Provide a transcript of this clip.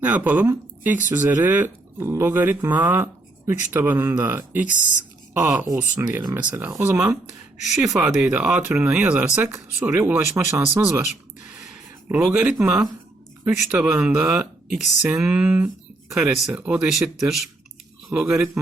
Ne yapalım? X üzeri logaritma 3 tabanında x a olsun diyelim mesela. O zaman şu ifadeyi de a türünden yazarsak soruya ulaşma şansımız var. Logaritma 3 tabanında x'in karesi, o da eşittir. Logaritma.